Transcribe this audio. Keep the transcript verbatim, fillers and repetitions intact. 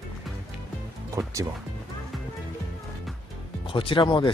こっちも。こちらもです。